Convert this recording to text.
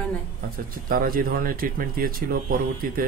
নাই। আচ্ছা, তারা যে ধরনের ট্রিটমেন্ট দিয়েছিল পরবর্তীতে।